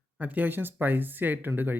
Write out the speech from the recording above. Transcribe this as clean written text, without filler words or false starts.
അത്യാവശ്യം സ്പൈസി ആയിട്ടുണ്ട്.